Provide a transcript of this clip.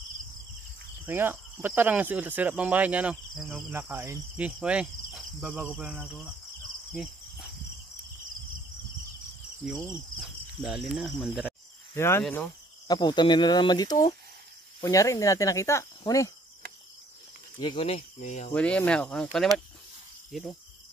Okay nga. Ba't parang sirap ang bahay niya, no? Yan, oh, nakain. Okay, okay. Babago pa lang nagawa. Yun. Dali na, mandara. Yan. Ayan oh. Ah, puta, meron na naman dito, oh. Kunyari, hindi natin nakita. Kuni. Sige ko ni. May hawak. Pwede, may hawak. Kuni, Mat. Dito.